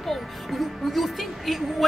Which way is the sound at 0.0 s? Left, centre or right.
Centre.